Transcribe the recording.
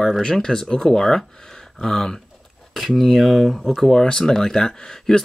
Version, because Okawara, Kunio Okawara, something like that. He was